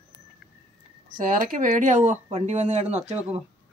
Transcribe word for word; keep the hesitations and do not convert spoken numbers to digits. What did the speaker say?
സേറയ്ക്ക് പേടിയാവുമോ വണ്ടി വന്ന് കിടന്ന് ഒച്ച വെക്കുമ്പോൾ?